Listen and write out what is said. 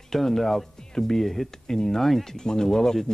Turned out to be a hit in 90. Manuela didn't